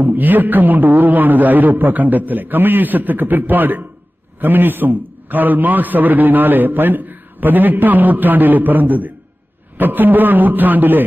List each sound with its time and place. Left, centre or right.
0.0 s a man's voice: right